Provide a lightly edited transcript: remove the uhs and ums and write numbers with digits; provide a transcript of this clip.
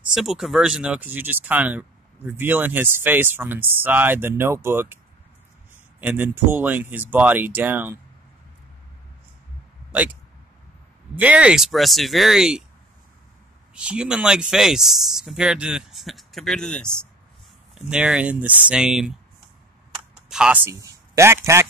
Simple conversion though, because you're just kind of revealing his face from inside the notebook and then pulling his body down. Like, very expressive, very human-like face compared to this. And they're in the same posse. Backpack.